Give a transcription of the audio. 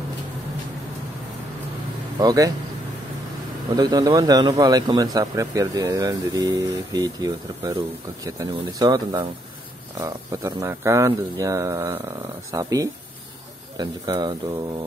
Oke. Untuk teman-teman jangan lupa like, comment, subscribe biar tidak dari video terbaru kegiatan Indonesia tentang peternakan, tentunya sapi, dan juga untuk.